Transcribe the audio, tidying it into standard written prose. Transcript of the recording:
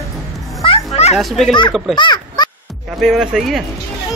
50 रुपये के लिए कपड़े। कपड़े वाला सही है।